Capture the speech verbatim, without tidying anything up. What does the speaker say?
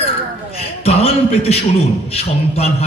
কান পেতে শুনুন সন্তান।